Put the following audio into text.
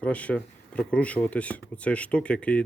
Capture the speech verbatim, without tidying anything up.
Краще прокручуватись у цей шток, який.